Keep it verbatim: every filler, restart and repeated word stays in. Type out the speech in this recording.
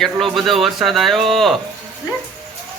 કેટલો બધો વરસાદ આવ્યો.